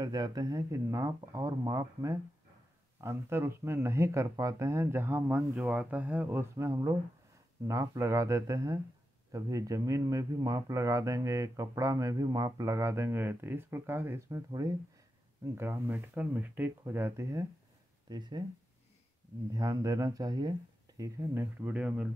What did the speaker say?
जाते हैं कि नाप और माप में अंतर उसमें नहीं कर पाते हैं। जहाँ मन जो आता है उसमें हम लोग नाप लगा देते हैं। कभी ज़मीन में भी माप लगा देंगे, कपड़ा में भी माप लगा देंगे। तो इस प्रकार इसमें थोड़ी ग्रामेटिकल मिस्टेक हो जाती है, तो इसे ध्यान देना चाहिए। ठीक है, नेक्स्ट वीडियो में।